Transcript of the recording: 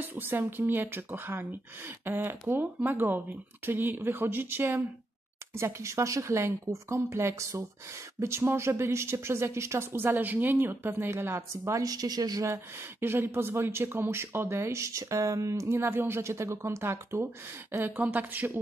Ósemki mieczy, kochani, ku magowi, czyli wychodzicie z jakichś waszych lęków, kompleksów. Być może byliście przez jakiś czas uzależnieni od pewnej relacji. Baliście się, że jeżeli pozwolicie komuś odejść, nie nawiążecie tego kontaktu, kontakt się